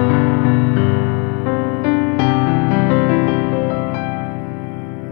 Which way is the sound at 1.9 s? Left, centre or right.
Centre.